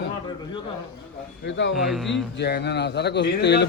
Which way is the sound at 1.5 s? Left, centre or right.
Left.